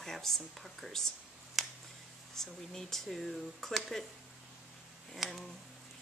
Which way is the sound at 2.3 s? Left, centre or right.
Centre.